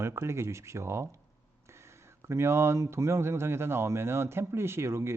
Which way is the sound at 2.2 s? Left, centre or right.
Right.